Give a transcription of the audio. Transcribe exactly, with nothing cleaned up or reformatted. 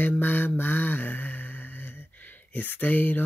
My mind is stayed.